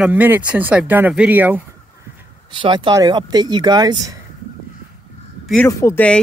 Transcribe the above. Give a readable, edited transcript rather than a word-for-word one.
A minute since I've done a video, so I thought I'd update you guys. Beautiful day.